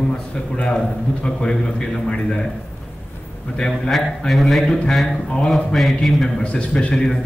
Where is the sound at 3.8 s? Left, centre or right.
Centre.